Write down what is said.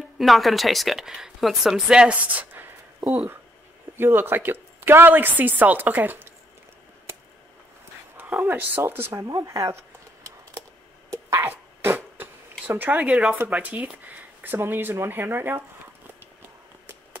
Not gonna taste good. You want some zest? Ooh, you look like you... Garlic sea salt. Okay. How much salt does my mom have? So I'm trying to get it off with my teeth because I'm only using one hand right now.